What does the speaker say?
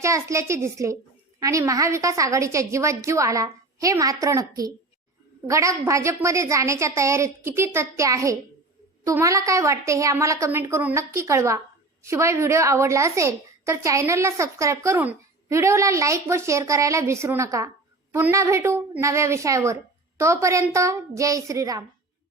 असल्याचे दिसले आणि महाविकास आघाडीच्या जीवात जीव आला हे मात्र नक्की. गडाख भाजपमध्ये जाण्याच्या तयारीत किती तथ्य आहे? तुम्हाला काय वाटते हे आम्हाला कमेंट करून नक्की कळवा. शिवाय व्हिडिओ आवडला असेल तर चॅनलला सबस्क्राईब करून व्हिडिओला लाईक व शेअर करायला विसरू नका. पुन्हा भेटू नव्या विषयावर, तोपर्यंत जय श्रीराम.